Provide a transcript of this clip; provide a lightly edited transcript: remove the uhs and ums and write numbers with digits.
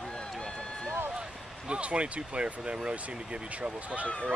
We want to do out there on the field. The 22 player for them really seemed to give you trouble, especially early.